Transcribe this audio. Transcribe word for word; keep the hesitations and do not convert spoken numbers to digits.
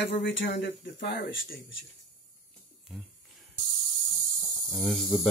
Never returned the, the fire extinguisher. And this is the